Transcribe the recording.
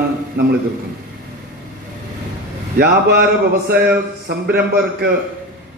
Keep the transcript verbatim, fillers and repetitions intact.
നമ്മൾ എതിർക്കുന്നത്. വ്യാപാര വ്യവസായ സംരംഭകർക്ക്.